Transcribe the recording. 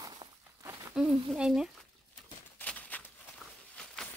Ừ, đây nữa.